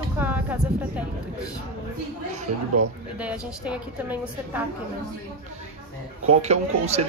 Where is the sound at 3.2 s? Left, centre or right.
Centre.